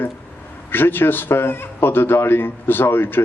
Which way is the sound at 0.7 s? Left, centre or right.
Left.